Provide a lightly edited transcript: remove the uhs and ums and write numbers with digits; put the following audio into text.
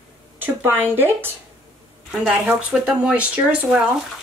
to bind it, and that helps with the moisture as well.